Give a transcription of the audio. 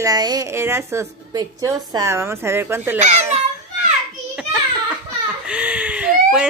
La E era sospechosa. Vamos a ver cuánto le da. ¡La máquina! Pues.